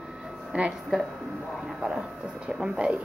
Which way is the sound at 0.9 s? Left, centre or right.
Centre.